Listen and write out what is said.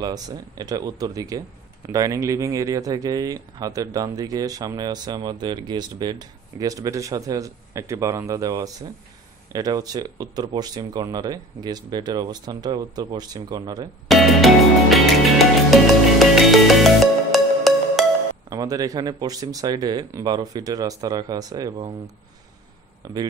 আছে, এটা উত্তর দিকে। Dining living area থেকেই হাতের ডান দিকে সামনে আছে আমাদের guest bed. Guest বেডের সাথে একটি বারান্দা দেওয়া আছে। এটা হচ্ছে উত্তর পশ্চিম কর্নারে, গেস্ট বেডের অবস্থানটা উত্তর পশ্চিম কর্নারে। আমাদের এখানে পশ্চিম সাইডে 12 ফিটের রাস্তা রাখা আছে এবং।